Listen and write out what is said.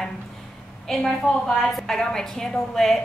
I'm in my fall vibes. I got my candle lit.